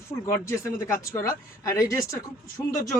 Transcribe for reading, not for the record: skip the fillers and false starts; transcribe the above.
ফুল গর্জিয়াসের মধ্যে কাজ করা। আর এই ড্রেসটা খুব সৌন্দর্য।